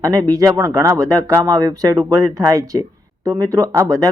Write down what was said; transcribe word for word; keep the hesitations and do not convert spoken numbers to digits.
અને બીજા પણ ઘણા બધા કામ આ વેબસાઇટ ઉપરથી થાય છે. તો મિત્રો, આ બધા.